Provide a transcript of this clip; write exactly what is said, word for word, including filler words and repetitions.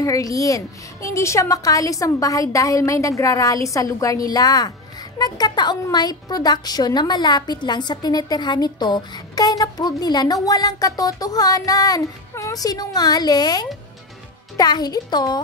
Herlene. Hindi siya makaalis ng bahay dahil may nagrarally sa lugar nila. Nagkataong may production na malapit lang sa tinitirhan nito kaya na-prove nila na walang katotohanan. Hmm, sinungaling? Dahil ito,